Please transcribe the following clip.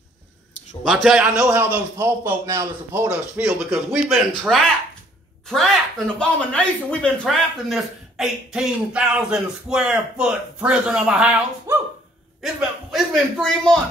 Sure. I tell you, I know how those poor folk now that support us feel, because we've been trapped, an abomination. We've been trapped in this 18,000 square foot prison of a house. Woo! It's been 3 months.